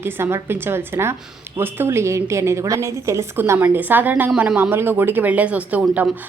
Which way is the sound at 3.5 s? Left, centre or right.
Right.